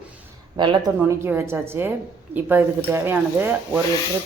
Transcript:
வெல்லத்தை நுணுக்கி வச்சாச்சு. இப்போ இதுக்கு தேவையானது 1 லிட்டரு.